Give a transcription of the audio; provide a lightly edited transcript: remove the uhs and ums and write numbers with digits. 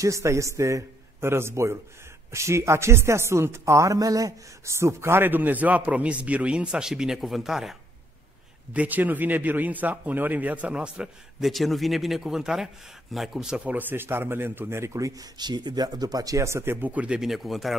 Acesta este războiul. Și acestea sunt armele sub care Dumnezeu a promis biruința și binecuvântarea. De ce nu vine biruința uneori în viața noastră? De ce nu vine binecuvântarea? N-ai cum să folosești armele întunericului și după aceea să te bucuri de binecuvântarea.